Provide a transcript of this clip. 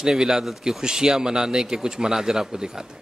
विलादत की खुशियाँ मनाने के कुछ मनाजिर आपको दिखाते हैं।